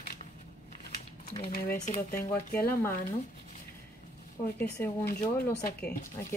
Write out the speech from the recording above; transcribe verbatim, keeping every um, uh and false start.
Déjenme ver si lo tengo aquí a la mano, porque según yo lo saqué. Aquí.